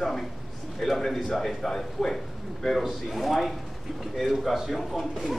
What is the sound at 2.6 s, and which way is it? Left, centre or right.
Speech, centre.